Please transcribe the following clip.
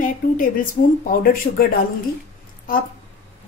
मैं 2 tablespoon powder sugar डालूंगी। आप